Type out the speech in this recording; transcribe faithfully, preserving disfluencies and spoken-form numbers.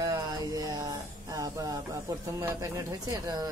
প্রথম প্রেগনেন্ট হয়েছে এটা।